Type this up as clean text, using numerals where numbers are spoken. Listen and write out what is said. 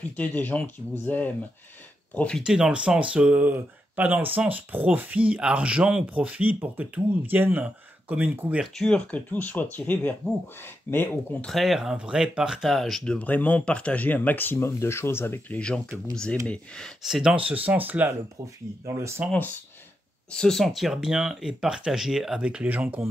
Profitez des gens qui vous aiment. Profitez dans le sens, pas dans le sens profit, argent ou profit pour que tout vienne comme une couverture, que tout soit tiré vers vous, mais au contraire un vrai partage, de vraiment partager un maximum de choses avec les gens que vous aimez. C'est dans ce sens-là le profit, dans le sens se sentir bien et partager avec les gens qu'on